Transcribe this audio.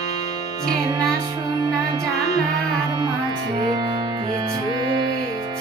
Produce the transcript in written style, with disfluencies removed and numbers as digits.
চেনা শোনা জানার মাঝে কিছুই।